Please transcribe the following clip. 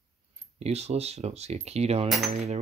Useless. I don't see a key down in there either.